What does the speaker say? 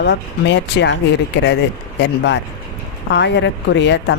முயற்சியாக இருக்கிறது என்பார். ஆயருக்குரிய.